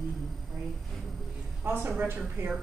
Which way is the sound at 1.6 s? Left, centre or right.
Right.